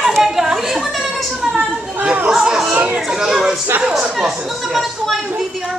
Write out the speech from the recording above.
Talaga? Hindi mo talaga siya mararamdaman. The proseso. In other words, it's a process. Nung napanood ko nga yung VTR.